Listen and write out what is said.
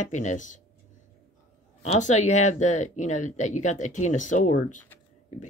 Happiness. Also, you have the, you know, that you got the Ten of Swords.